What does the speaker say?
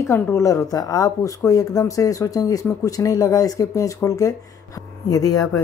Controller होता है। आप उसको एकदम से सोचेंगे इसमें कुछ नहीं लगा, इसके पेंच खोल के। यदि आप।